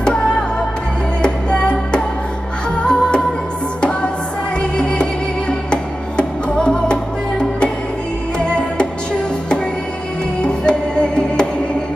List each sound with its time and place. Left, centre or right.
1.2 s music: centre
4.6 s music: centre
10.4 s music: centre